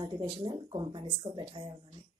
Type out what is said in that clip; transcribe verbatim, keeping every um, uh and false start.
Multinational companies को बैठाया उन्होंने।